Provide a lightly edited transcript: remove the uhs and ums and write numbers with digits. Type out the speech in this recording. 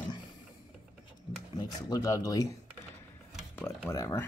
Makes it look ugly, but whatever.